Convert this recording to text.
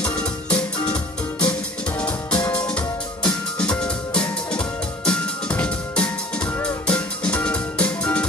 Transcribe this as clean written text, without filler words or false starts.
(no speech)